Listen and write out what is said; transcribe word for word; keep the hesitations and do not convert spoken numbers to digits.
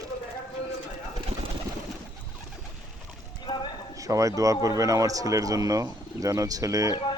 সবাই দোয়া করবেন আমার ছেলের জন্য, যেন ছেলে।